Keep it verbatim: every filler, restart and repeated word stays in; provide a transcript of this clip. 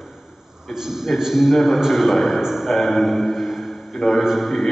It's, it's never too late. And, you know, if you